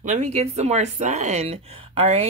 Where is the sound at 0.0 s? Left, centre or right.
Right.